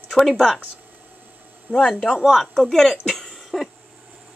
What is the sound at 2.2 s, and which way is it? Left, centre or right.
Speech, centre.